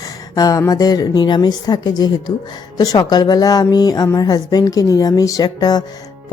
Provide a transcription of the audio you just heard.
আমাদের নিরামিষ থাকে যেহেতু, তো সকালবেলা আমি আমার হাজব্যান্ডকে নিরামিষ একটা